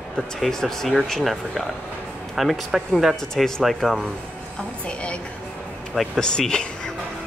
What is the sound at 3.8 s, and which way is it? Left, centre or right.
Speech, centre.